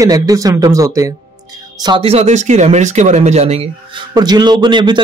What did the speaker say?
Negative symptoms होते हैं। साथ ही साथ इसकी रेमेडीज के बारे में जानेंगे। और जिन लोगों ने अभी तक